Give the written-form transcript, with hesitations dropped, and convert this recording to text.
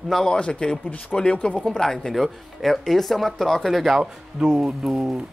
Na loja, que aí eu pude escolher o que eu vou comprar, entendeu? Essa é uma troca legal do, do,